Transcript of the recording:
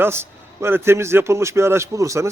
Biraz böyle temiz yapılmış bir araç bulursanız.